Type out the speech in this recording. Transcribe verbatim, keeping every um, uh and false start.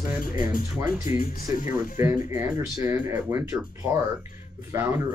twenty, sitting here with Ben Anderson at Winter Park, the founder.